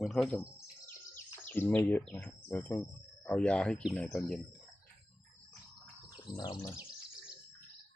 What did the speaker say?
เหมือนเขาจะ กินไม่เยอะนะครับเดี๋ยวต้องเอายาให้กินหน่อยตอนเย็น น้ำนะ